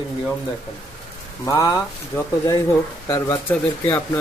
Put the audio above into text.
নিয়ম দেখেন, মা যত যাই হোক তার বাচ্চাদেরকে আপনার।